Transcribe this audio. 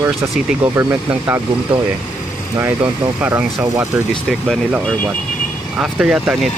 Sa city government ng Tagum to eh. No, I don't know, parang sa water district ba nila or what. After yata nito.